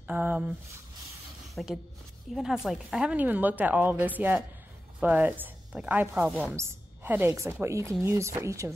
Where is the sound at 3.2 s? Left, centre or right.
Right.